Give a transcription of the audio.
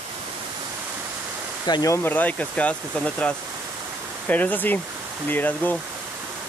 Cañón, ¿verdad? Y cascadas que están detrás. Pero es así, liderazgo.